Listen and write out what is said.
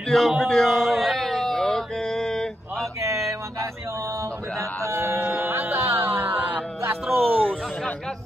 Video, video. Oke. Oke, makasih Om udah datang. Mantap. Gas terus.